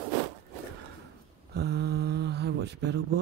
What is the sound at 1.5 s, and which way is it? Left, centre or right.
Speech, right.